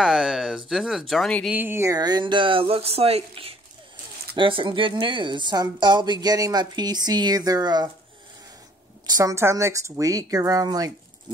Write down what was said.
Guys, this is Johnny D here, and looks like there's some good news. I'll be getting my PC either sometime next week, around like